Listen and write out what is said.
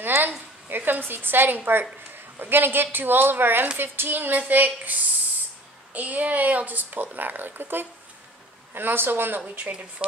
And then, here comes the exciting part. We're gonna get to all of our M15 mythics. Yay, I'll just pull them out really quickly. And also one that we traded for.